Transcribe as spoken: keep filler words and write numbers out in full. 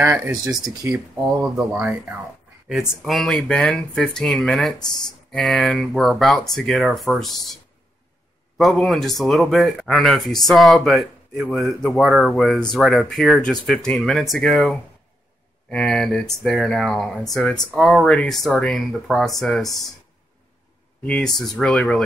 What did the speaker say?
That is just to keep all of the light out. It's only been fifteen minutes and we're about to get our first bubble in just a little bit. I don't know if you saw, but it was the water was right up here just fifteen minutes ago, and it's there now. And so it's already starting the process. Yeast is really, really